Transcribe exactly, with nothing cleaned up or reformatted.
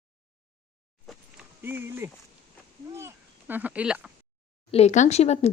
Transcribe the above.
ಈ ಇಲ್ಲಿ. ಇಲ್ಲ. ಲೇಖಾಂಶ್ ಇವತ್ತು.